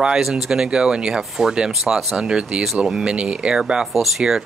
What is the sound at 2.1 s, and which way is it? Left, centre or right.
Speech, right.